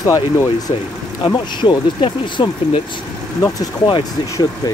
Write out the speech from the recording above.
Slightly noisy. I'm not sure. There's definitely something that's not as quiet as it should be.